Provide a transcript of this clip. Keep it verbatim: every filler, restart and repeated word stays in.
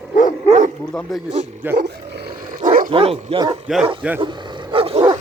Buradan ben geçeyim. Gel. Gel oğlum gel gel gel.